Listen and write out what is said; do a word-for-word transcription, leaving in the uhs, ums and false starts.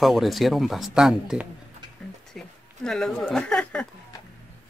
Favorecieron bastante. Sí, no lo dudo.